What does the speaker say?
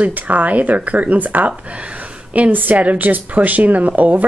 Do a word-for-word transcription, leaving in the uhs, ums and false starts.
Tie their curtains up instead of just pushing them over.